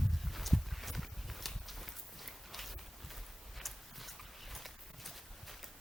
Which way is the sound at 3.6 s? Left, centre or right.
Centre.